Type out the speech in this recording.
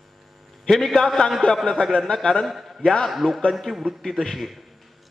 हे मी का सांगतोय आपल्या सगळ्यांना, कारण या लोकांची वृत्ती तशी आहे.